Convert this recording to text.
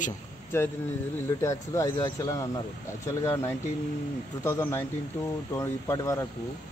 పంచాయతీ నిధులు ఇల్లు ట్యాక్సులు 5 లక్షలు అని అన్నారు. యాక్చువల్గా 2019 to ఇప్పటి వరకు.